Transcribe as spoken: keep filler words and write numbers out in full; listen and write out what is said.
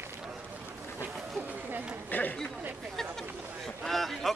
Uh,